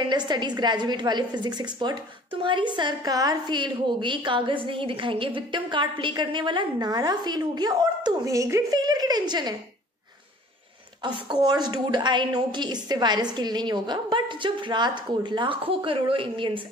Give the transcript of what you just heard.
Gender studies graduate वाले physics expert, तुम्हारी सरकार फेल हो गई, कागज नहीं दिखाएंगे, victim card play करने वाला नारा फेल हो गया और तुम्हें ग्रिड फेलियर की टेंशन है। Of course dude, I know कि इससे वायरस किल नहीं होगा, बट जब रात को लाखों करोड़ों इंडियंस।